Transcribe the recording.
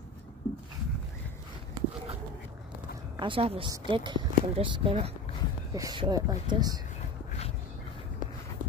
I also have a stick. I'm just gonna just show it like this.